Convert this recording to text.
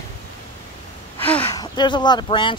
There's a lot of branches.